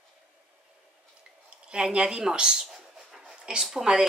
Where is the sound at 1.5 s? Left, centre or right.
Centre.